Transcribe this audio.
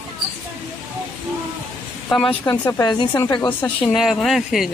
Tá machucando seu pezinho, você não pegou seu chinelo, né, filho?